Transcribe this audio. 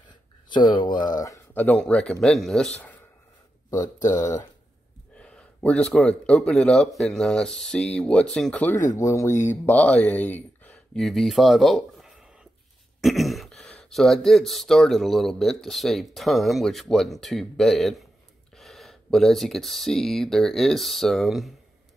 So I don't recommend this, but we're just going to open it up and see what's included when we buy a UV-5R. So I did start it a little bit to save time, which wasn't too bad. But as you can see, there is some